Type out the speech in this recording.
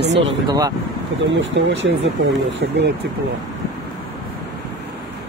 42. Потому что очень запомнил, что было тепло.